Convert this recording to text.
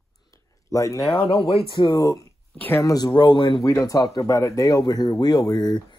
Like now, don't wait till cameras rolling. We done talked about it. They over here, we over here.